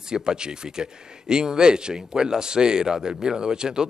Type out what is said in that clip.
Pacifiche. Invece in quella sera del 1900.